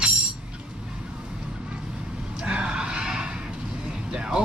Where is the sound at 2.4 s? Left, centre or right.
Centre.